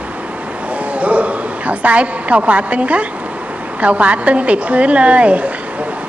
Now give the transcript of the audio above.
เข่าซ้ายเข่าขวาตึงค่ะ เข่าขวาตึงติดพื้นเลย